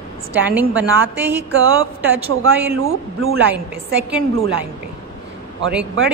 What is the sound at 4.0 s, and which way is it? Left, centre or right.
Speech, centre.